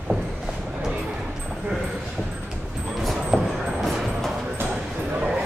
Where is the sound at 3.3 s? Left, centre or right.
Centre.